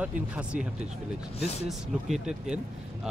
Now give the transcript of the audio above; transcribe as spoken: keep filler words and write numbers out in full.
Not in Khasi Heritage Village. This is located in.